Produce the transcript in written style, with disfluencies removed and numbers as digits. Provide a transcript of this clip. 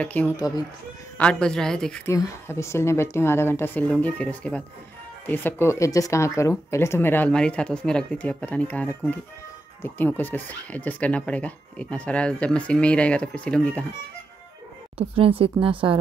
रखी हूँ। तो अभी 8 बज रहा है, देखती हूँ अभी सिलने बैठती हूँ, आधा घंटा सिल लूँगी फिर उसके बाद। तो ये सबको एडजस्ट कहाँ करूँ, पहले तो मेरा अलमारी था तो उसमें रख दी थी, अब पता नहीं कहाँ रखूँगी। देखती हूँ कुछ कुछ एडजस्ट करना पड़ेगा, इतना सारा जब मशीन में ही रहेगा तो फिर सिलूँगी कहाँ। तो फ्रेंड्स इतना सारा।